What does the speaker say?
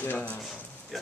Yeah.